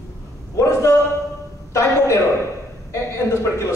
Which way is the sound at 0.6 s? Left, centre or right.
Left.